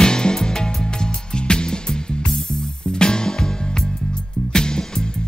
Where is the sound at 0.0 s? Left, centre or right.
Centre.